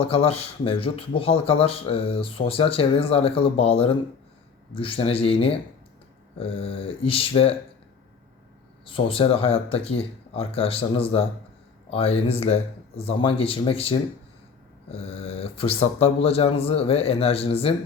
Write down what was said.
Halkalar mevcut. Bu halkalar sosyal çevrenizle alakalı bağların güçleneceğini, iş ve sosyal hayattaki arkadaşlarınızla, ailenizle zaman geçirmek için fırsatlar bulacağınızı ve enerjinizin